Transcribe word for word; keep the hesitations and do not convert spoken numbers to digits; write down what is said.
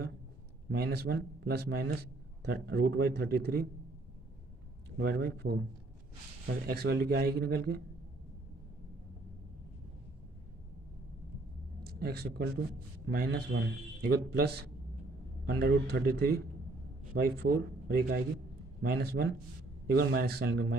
Minus one plus minus root by thirty three divide by four. और x value क्या आएगी निकल के, x equal to minus one एक plus under root thirty three by four और एक आएगी माइनस वन एक और माइनस साइन।